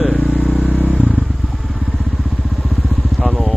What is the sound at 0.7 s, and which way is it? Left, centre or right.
Vehicle, right.